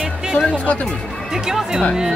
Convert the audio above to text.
それに使ってもいいですよ。できますよね。